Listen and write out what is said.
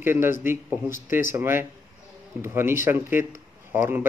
के नज़दीक पहुंचते समय ध्वनि संकेत हॉर्न।